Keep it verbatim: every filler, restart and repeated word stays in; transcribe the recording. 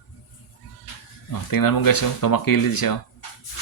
Oh, tingnan mo guys, oh, tumakilid siya oh.